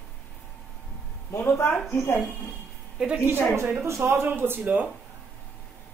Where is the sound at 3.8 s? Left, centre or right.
Right.